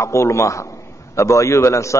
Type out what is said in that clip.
Macquul maaha. Abu Ayub Alansaari.